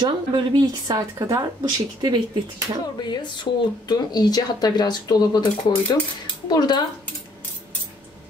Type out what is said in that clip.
Böyle bir iki saat kadar bu şekilde bekleteceğim. Çorbayı soğuttum iyice, hatta birazcık dolaba da koydum. Burada